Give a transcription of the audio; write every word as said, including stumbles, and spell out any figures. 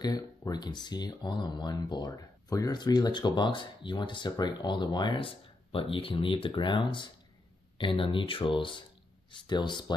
Where you can see all on one board. For your three electrical box, you want to separate all the wires, but you can leave the grounds and the neutrals still spliced.